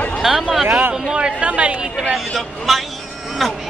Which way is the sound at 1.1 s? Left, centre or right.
Right.